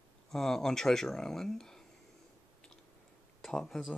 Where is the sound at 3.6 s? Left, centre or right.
Centre.